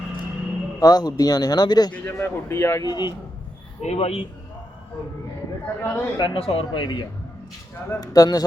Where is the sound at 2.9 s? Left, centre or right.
Left.